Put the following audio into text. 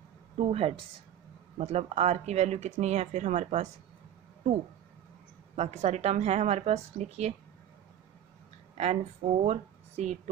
2 heads, मतलब are की value कितनी है फिर हमारे पास 2। बाकी सारी टर्म है हमारे पास, लिखिए N4 C2।